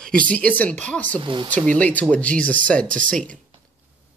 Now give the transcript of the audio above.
You see, it's impossible to relate to what Jesus said to Satan.